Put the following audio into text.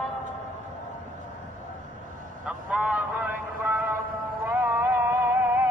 Allahu Ekber.